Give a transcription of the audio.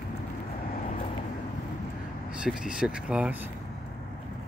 66 class.